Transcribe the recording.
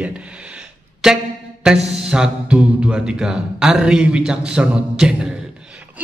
Cek tes 1 2 3 Ari Wicaksono Channel.